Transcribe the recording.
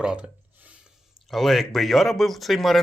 Брати. Але якби я робив цей маринад,